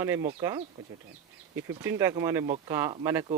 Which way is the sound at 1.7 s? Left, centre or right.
Centre.